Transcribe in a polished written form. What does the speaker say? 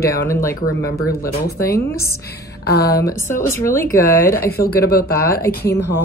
Down and like remember little things. So it was really good. I feel good about that. I came home.